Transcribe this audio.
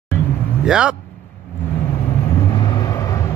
Yep.